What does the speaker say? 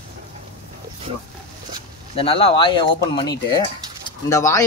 இந்த நல்லா வாயை ஓப்பன் பண்ணிட்டு இந்த வாயை